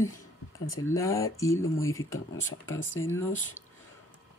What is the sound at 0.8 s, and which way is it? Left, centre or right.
Speech, centre.